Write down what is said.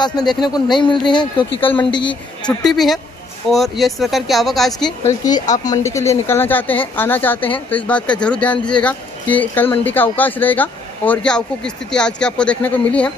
में देखने को नहीं मिल रही है, क्योंकि कल मंडी की छुट्टी भी है और ये इस प्रकार की आवक आज की, बल्कि आप मंडी के लिए निकलना चाहते हैं, आना चाहते हैं तो इस बात का जरूर ध्यान दीजिएगा कि कल मंडी का अवकाश रहेगा। और ये आवकों की स्थिति आज की आपको देखने को मिली है।